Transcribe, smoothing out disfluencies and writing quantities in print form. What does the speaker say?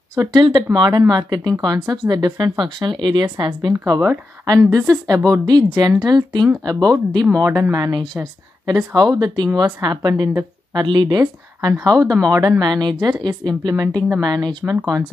So till that modern marketing concepts, the different functional areas has been covered, and this is about the general thing about the modern managers. That is how the thing was happened in the early days and how the modern manager is implementing the management concept.